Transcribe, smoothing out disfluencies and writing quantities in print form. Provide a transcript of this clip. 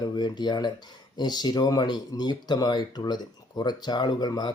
വേണ്ടിയാണ് ശിരോമണി നിയുക്തമായിട്ടുള്ളത്. കുറച്ചാളുകൾ.